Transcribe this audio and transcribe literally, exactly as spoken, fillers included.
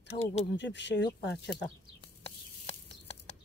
Tavuk olunca bir şey yok bahçede.